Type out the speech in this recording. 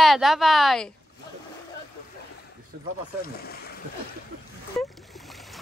Dawaj! Jeszcze dwa baseny.